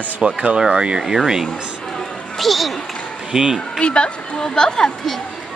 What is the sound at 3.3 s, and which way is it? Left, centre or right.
Speech, centre.